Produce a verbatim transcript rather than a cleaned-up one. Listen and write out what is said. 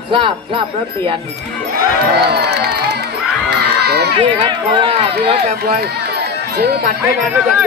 ทราบทราบแล้วเปลี่ยน เต็มที่ครับเพราะว่าพี่น้องแฟนมวย ซื้อบัตรเข้ามาก็ยัง